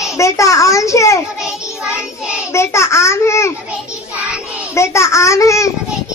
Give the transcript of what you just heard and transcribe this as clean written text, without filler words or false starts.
बेटा अंश है, बेटा आन है, बेटा आन है।